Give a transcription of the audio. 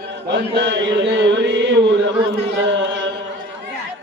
ಬಂದ ಇಳದೇವ್ರಿ ಊರ ಮುಂದ.